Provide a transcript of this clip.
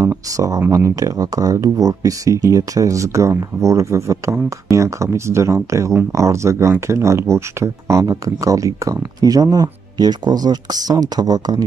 սահմանին տեղակայելու, որպեսզի եթե զգան որևէ վտանգ, միանգամից դրան տեղում արձագանքեն, այլ ոչ թե անակնկալի գան։ Իրանը 2020 թվականի